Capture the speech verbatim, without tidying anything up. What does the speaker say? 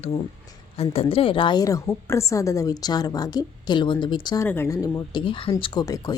ಅಂತಂದರೆ ರಾಯರ ಹೂಪ್ರಸಾದದ ವಿಚಾರವಾಗಿ ಕೆಲವೊಂದು ವಿಚಾರಗಳನ್ನ ನಿಮ್ಮೊಟ್ಟಿಗೆ ಹಂಚ್ಕೋಬೇಕು.